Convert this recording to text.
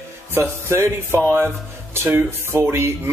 for 35 to 40